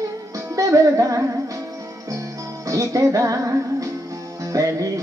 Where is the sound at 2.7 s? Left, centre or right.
Right.